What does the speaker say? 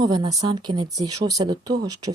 Насамкінець зійшовся до того, що.